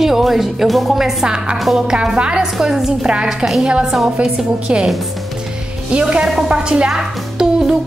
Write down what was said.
De hoje eu vou começar a colocar várias coisas em prática em relação ao Facebook Ads. E eu quero compartilhar tudo.